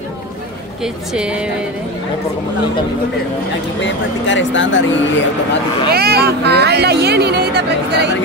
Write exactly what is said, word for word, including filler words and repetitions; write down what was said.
Qué chévere. Es por como treinta minutos. Aquí pueden practicar estándar y automático. ¡Ey! Ay, la Jenny necesita practicar ahí.